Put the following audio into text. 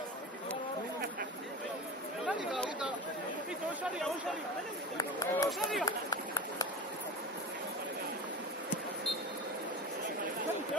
Listo, voy arriba, voy arriba. Voy arriba.